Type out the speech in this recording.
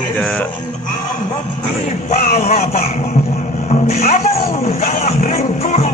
Enggak. Amukti Palapa. Amung kalah ring.